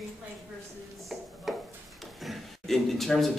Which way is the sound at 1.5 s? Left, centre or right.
Centre.